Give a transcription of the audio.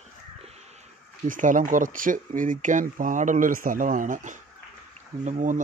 ഈ സ്ഥലം കുറച്ച് വിരിക്കാൻ പാടുള്ളൊരു സ്ഥലമാണ്. 2-3.